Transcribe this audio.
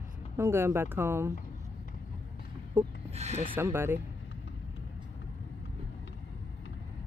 I'm going back home. Oop, there's somebody.